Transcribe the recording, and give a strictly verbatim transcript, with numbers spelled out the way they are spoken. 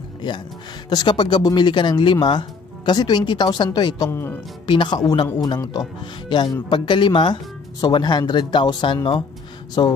Ayan. Tapos kapag bumili ka ng lima, kasi twenty thousand to eh, itong pinakaunang-unang to. Yan, pagka lima, so one hundred thousand, no? So,